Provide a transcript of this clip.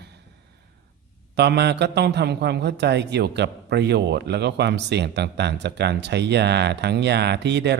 ต่อมาก็ต้องทำความเข้าใจเกี่ยวกับประโยชน์ แล้วก็ความเสี่ยงต่างๆ จากการใช้ยาทั้งยาที่ได้